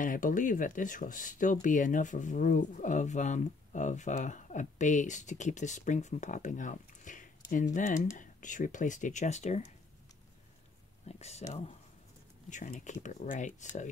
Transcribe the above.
And I believe that this will still be enough of root of a base to keep the spring from popping out. And then just replace the adjuster like so. I'm trying to keep it right so.